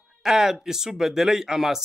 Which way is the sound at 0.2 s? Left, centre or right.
Centre.